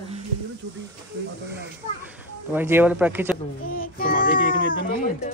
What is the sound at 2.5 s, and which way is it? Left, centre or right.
Speech, centre.